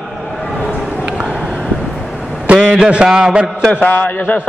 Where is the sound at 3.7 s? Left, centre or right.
Left.